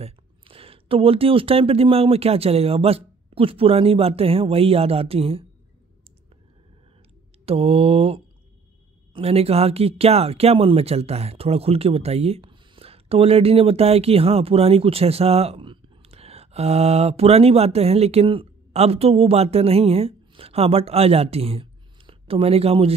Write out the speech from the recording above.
तो बोलती है उस टाइम पे दिमाग में क्या चलेगा, बस कुछ पुरानी बातें हैं वही याद आती हैं। तो मैंने कहा कि क्या क्या मन में चलता है, थोड़ा खुल के बताइए। तो वो लेडी ने बताया कि हाँ पुरानी कुछ ऐसा पुरानी बातें हैं, लेकिन अब तो वो बातें नहीं हैं, हाँ बट आ जाती हैं। तो मैंने कहा मुझे।